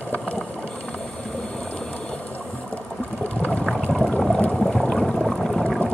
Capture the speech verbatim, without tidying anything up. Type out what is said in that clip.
(no speech)